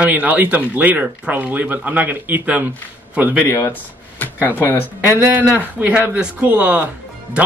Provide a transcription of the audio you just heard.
I mean, I'll eat them later probably, but I'm not gonna eat them for the video. It's kind of pointless. And then we have this cool